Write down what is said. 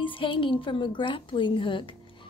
He's hanging from a grappling hook.